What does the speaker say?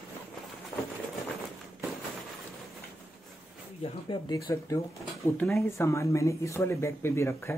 यहाँ पे आप देख सकते हो उतना ही सामान मैंने इस वाले बैग पे भी रखा है।